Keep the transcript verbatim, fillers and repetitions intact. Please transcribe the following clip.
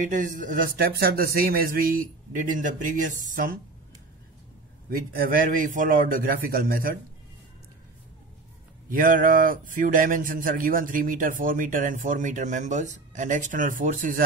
It is the steps are the same as we did in the previous sum, which, uh, where we followed the graphical method. Here uh, few dimensions are given, three meter, four meter and four meter members, and external forces are.